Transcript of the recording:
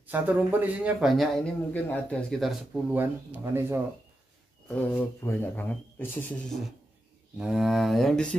Satu rumpun isinya banyak, ini mungkin ada sekitar 10-an, makanya iso banyak banget. Nah, yang di sini.